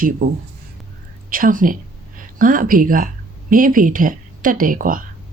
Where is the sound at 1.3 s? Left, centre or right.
Right.